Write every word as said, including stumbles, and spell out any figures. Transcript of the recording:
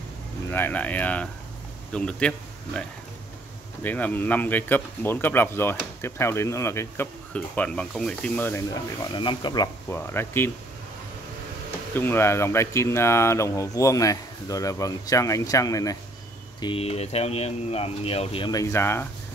Lại lại uh, dùng được tiếp. Đấy. Đấy là năm cái cấp, bốn cấp lọc rồi. Tiếp theo đến nữa là cái cấp khử khuẩn bằng công nghệ timer này nữa, để gọi là năm cấp lọc của Daikin. Chung là dòng Daikin đồng hồ vuông này, rồi là vầng trăng, ánh trăng này này. Thì theo như em làm nhiều thì em đánh giá.